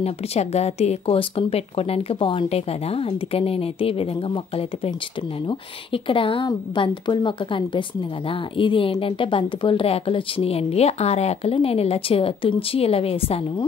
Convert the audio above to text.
ఉన్నప్పుడు చక్కగా కోసుకుని పెట్టుకోవడానికి బాగుంటాయి కదా, అందుకే నేనైతే ఈ విధంగా మొక్కలు అయితే పెంచుతున్నాను. ఇక్కడ బంతిపూల మొక్క కనిపిస్తుంది కదా, ఇది ఏంటంటే బంతిపూల రేకలు వచ్చినాయండి. ఆ రేకలు నేను ఇలా తుంచి ఇలా వేసాను.